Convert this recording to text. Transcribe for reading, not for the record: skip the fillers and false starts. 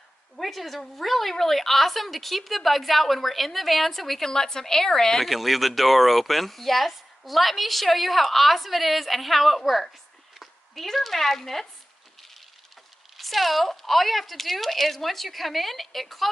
Which is really, really awesome to keep the bugs out when we're in the van so we can let some air in. We can leave the door open. Yes. Let me show you how awesome it is and how it works. These are magnets. So all you have to do is once you come in, it closes.